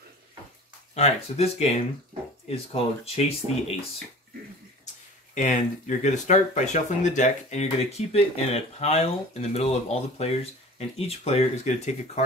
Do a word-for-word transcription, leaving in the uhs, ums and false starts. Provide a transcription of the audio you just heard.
All right, so this game is called Chase the Ace. And you're gonna start by shuffling the deck, and you're gonna keep it in a pile in the middle of all the players, and each player is gonna take a card.